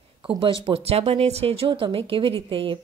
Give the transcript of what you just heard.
ખૂબ જ પોચા બને છે. જો તમે કેવી રીતે એ